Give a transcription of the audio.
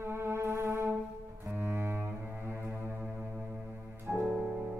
(no speech)